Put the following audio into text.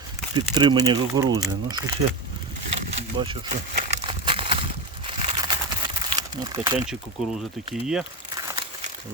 Підтримання кукурузи. Ну, щось я бачу, що от качанчик кукурузи такий є.